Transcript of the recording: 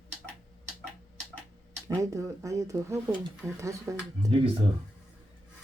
아예 더 하고 다시 가야겠다. 여기서.